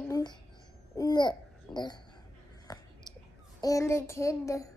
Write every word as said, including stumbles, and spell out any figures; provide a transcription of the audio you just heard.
And the kid.